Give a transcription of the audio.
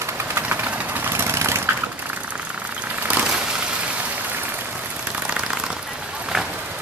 (no speech)